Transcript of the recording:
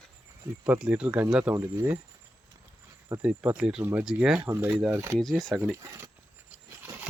20 litre ಗಂಜಲ ತೊಗೊಂಡಿದ್ದೀವಿ ಮತ್ತು 20 litre ಮಜ್ಜಿಗೆ, ಒಂದು 5-6 ಕೆಜಿ ಸಗಣಿ.